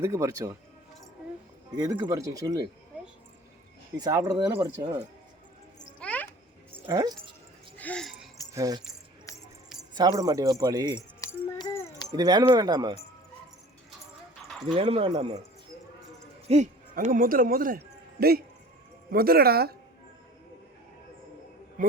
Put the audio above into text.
எதுக்கு பறிச்சோம்? இது எதுக்கு பறிச்சோம் சொல்லு. நீ சாப்பிட்றது தானே பறிச்சோம். ஆ? ஆ. சாப்பிட மாட்டியா பப்பாளி? இது வேணுமா வேண்டாமா? இது வேணுமா வேண்டாமா? ஏய், அங்கே முதல்ல முதல்ல, டேய் முதலடா.